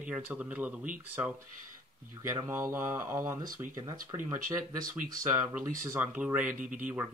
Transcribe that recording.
Here until the middle of the week, so you get them all on this week, and that's pretty much it. This week's releases on Blu-ray and DVD were